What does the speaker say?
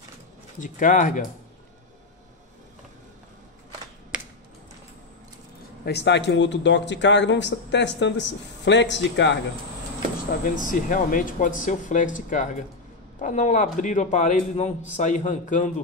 De carga. Já está aqui um outro dock de carga. Vamos estar testando esse flex de carga. Está vendo se realmente pode ser o flex de carga, para não abrir o aparelho e não sair arrancando.